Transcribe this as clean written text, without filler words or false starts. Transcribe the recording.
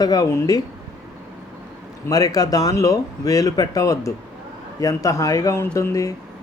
ఉండి మరిక దాన్లో వేలు పెట్టవద్దు. ఎంత హాయిగా ఉంటుంది.